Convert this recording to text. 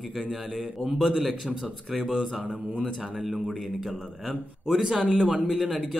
കഴിഞ്ഞാൽ 9 ലക്ഷം സബ്സ്ക്രൈബേഴ്സ് ആണ് മൂന്ന് ചാനലിലും കൂടി എനിക്കുള്ളത്. ഒരു ചാനലിൽ 1 മില്യൺ അടിക്കുക.